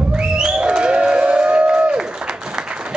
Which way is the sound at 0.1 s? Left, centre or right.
Centre.